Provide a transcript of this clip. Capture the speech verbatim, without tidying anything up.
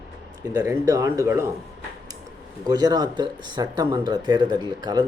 இந்த ரெண்டு ஆண்டுகளும் குஜராத் சட்டமன்ற தேர்தலில் கலந்து.